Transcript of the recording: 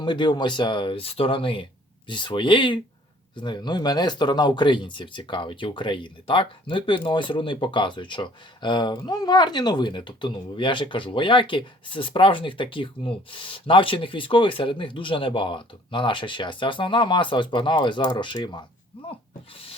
Ми дивимося з сторони зі своєї, ну і мене сторона українців цікавить, і України, так? Ну, відповідно, ось руни показують, що ну, гарні новини. Тобто, ну, я ж і кажу, вояки справжніх таких, ну, навчених військових серед них дуже небагато, на наше щастя. Основна маса ось погнали за грошима. Ну,